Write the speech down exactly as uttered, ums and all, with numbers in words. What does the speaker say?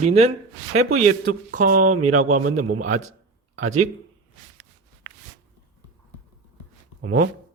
우리는 have yet to come이라고 하면은 뭐 아직, 아직 뭐뭐?